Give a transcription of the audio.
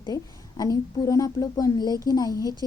आणि पुरण आपलं बनलं की नाही हे चेक.